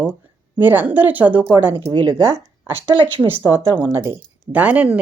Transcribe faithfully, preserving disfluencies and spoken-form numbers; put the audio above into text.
మీరందరూ చదువుకోవడానికి వీలుగా అష్టలక్ష్మి స్తోత్రం ఉన్నది. దానిని.